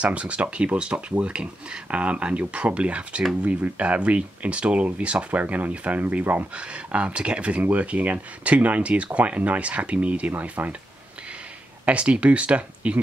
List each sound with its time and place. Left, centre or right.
0.0 s speech: right
6.5 s speech: right
11.8 s speech: right